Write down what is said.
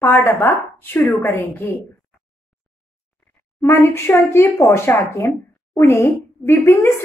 पाठभाग शुरू करेंगे। मनुष्यों की पोशाकें उन्हें विभिन्न।